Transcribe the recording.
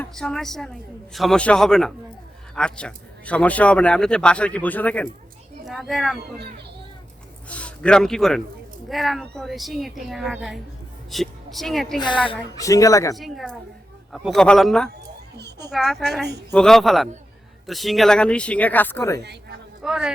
সমস্যা নাই কোনো। সমস্যা হবে না। আচ্ছা, সমস্যা হবে না। আপনি তো বাসায় কি বসে থাকেন? না, গ্রাম করে। গ্রাম কি করেন? গ্রাম করে শিঙে টিঙে লাগাই। শিঙে টিঙে লাগাই। সিঙ্গা লাগান? শিঙে লাগাই। আর পোকা ফালান না? পোকা ফেলাই। পোকাও ফালান। তো সিঙ্গা লাগান, সিঙ্গা কাজ করে? করে।